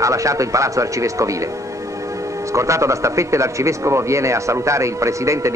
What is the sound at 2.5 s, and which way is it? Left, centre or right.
Speech, right.